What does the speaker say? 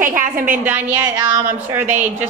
Cake hasn't been done yet. I'm sure they just